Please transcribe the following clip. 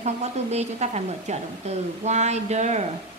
Không có to be, chúng ta phải mượn trợ động từ wider.